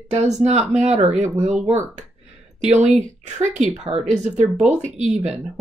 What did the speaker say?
Does not matter, it will work. The only tricky part is if they're both even.